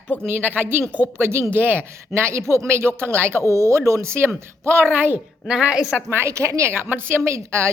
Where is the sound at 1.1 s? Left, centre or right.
Right.